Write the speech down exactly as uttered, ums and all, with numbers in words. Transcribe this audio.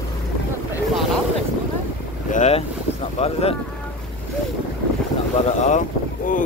Pretty far off this, isn't it? Yeah, it's not bad, is it? Not bad at all. Ooh.